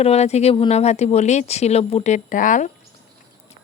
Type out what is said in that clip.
ছোটোবেলা থেকে ভুনা ভাতই বলি, ছিল বুটের ডাল।